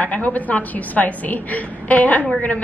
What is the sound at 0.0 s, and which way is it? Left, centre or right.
A woman's voice, left.